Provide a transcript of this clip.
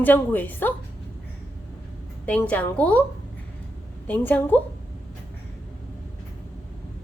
냉장고에 있어? 냉장고? 냉장고?